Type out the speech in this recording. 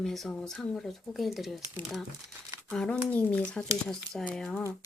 에서 산 거를 소개해드리겠습니다. 아론님이 사주셨어요.